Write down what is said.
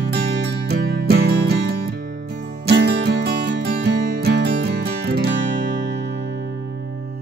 (no speech)